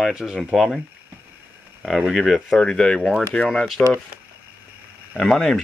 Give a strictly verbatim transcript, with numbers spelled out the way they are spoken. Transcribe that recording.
Appliances and Plumbing. Uh, we give you a thirty day warranty on that stuff. And my name's